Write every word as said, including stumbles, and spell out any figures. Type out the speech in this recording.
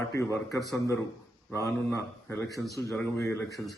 Party workers అందరూ రానున్న elections, జరగబోయే ఎలక్షన్స్.